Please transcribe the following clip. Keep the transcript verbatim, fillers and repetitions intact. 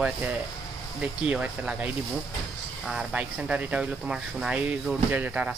হয়তো দেখি হয়তো লাগাই দিমু। আর বাইক সেন্টার এটা হইলো তোমার সোনাই রোড যে যেটা।